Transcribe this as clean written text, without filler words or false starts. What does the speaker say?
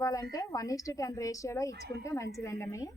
ఇవ్వాలంటే 1:10 రేషియోలో ఇచ్చుకుంటే మంచిదండి.